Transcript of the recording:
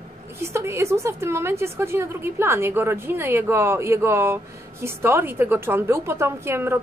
Historia Jezusa w tym momencie schodzi na drugi plan. Jego rodziny, jego historii, tego, czy on był potomkiem